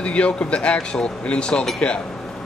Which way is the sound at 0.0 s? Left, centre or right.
Left.